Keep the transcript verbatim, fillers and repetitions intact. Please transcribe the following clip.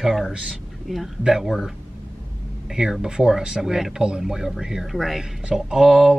Cars Yeah. that were here before us that we had Right. to pull in way over here. Right. So all